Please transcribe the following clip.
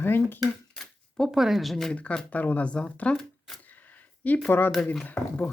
Генькі. Попередження від карт Таро на завтра. І порада від.